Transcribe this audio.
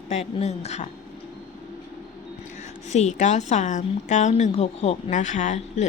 81 ค่ะ 493 9166 นะคะหรือ